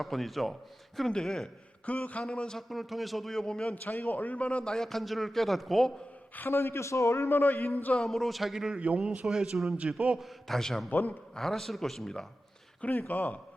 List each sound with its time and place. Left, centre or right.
0.0 s a man's voice: centre
1.9 s a man's voice: left
2.6 s a man's voice: centre
3.8 s a man's voice: left; by 5.9 s centre
6.3 s a man's voice: left
7.3 s a man's voice: left
7.9 s a man's voice: centre
9.2 s a man's voice: centre
10.2 s a man's voice: centre
10.8 s speech: left
11.3 s a man's voice: centre
12.8 s speech: left